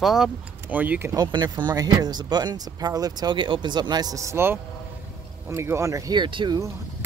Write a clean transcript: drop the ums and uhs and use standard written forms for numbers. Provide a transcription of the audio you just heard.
Fob, or you can open it from right here. There's a button. It's a power lift tailgate, opens up nice and slow. Let me go under here too.